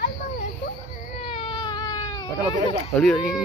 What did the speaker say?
Ali.